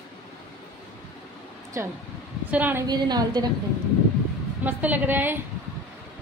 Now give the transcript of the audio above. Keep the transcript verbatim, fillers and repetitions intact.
चल, सिरहाने भी नाल दे रख दूंगी। मस्त लग रहा है।